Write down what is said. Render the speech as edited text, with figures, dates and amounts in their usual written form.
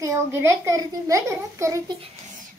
वो गिराक कर रही थी, मैं गिराक कर रही थी।